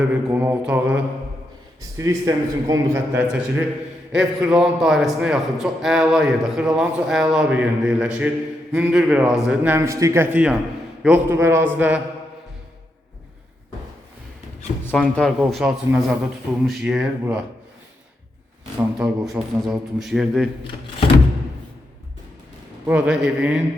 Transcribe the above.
Bir qonaq otağı. İstilik sistemi üçün kombi xətləri çəkilib. Ev Xırdalan dairəsinə yaxın, çox əla yerdə, Xırdalanın çox əla bir yerində yerləşir. Hündür bir ərazidə, nəmişlik qətiyyən yoxdur bu ərazidə. Sanitar qovşaq üçün nəzərdə tutulmuş yer bura. Sanitar qovşaq üçün nəzərdə tutulmuş yerdir. Burada evin.